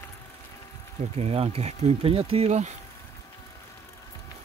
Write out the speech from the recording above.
perché è anche più impegnativa.